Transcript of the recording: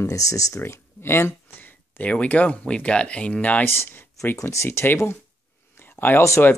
This is 3. And there we go. We've got a nice frequency table. I also have